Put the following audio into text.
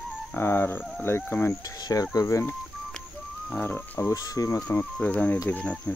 আর like comment share করবেন, আর অবশ্যই মতামত করে জানিয়ে দেবেন আপনার।